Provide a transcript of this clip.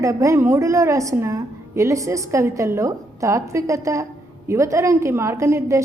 73లో రాసిన యులిసెస్ కవితల్లో తాత్వికత, యువతరంకి మార్గనిర్దేశ.